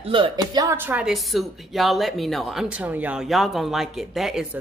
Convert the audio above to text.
Look, if y'all try this soup, y'all let me know. I'm telling y'all, y'all gonna like it. That is a